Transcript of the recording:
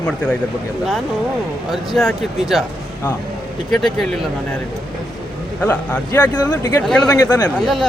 ಮಾಡ್ತೀರಾ ಇದ್ರ ಬಗ್ಗೆ ಎಲ್ಲ? ನಾನು ಅರ್ಜಿ ಹಾಕಿದ್ದು ನಿಜ. ಟಿಕೆಟೇ ಕೇಳಲಿಲ್ಲ ನಾನು ಯಾರಿಗೂ. ಅಲ್ಲ, ಅರ್ಜಿ ಹಾಕಿದ್ರೆ ಟಿಕೆಟ್ ಕೇಳ್ದಂಗೆ ತಾನೇ ಅಲ್ಲಿ? ಅಲ್ಲಲ್ಲ.